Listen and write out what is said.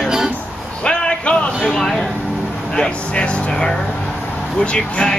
Well, I calls me wife, and I says to her, would you kindly